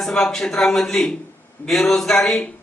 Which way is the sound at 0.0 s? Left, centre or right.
Centre.